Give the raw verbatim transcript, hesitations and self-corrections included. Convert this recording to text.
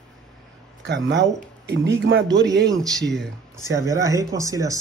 Canal Enigma do Oriente. Se haverá reconciliação.